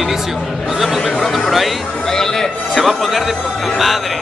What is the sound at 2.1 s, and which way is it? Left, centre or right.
Speech, centre.